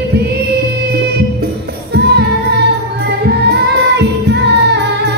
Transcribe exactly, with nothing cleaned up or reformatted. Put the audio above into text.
Salam alaika.